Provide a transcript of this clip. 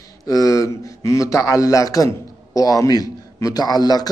Müteallakın o amil. Müteallakın.